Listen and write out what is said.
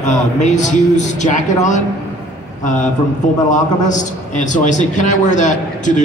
Maes Hughes jacket on from Full Metal Alchemist, and so I said, can I wear that to the